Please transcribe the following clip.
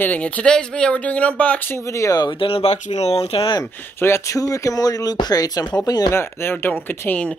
Kidding. In today's video, we're doing an unboxing video. We've done an unboxing video in a long time. So we got two Rick and Morty loot crates. I'm hoping they don't contain